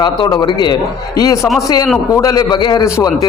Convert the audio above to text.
ರಾಥೋಡ್ ಅವರಿಗೆ ಈ ಸಮಸ್ಯೆಯನ್ನು ಕೂಡಲೇ ಬಗೆಹರಿಸುವಂತೆ.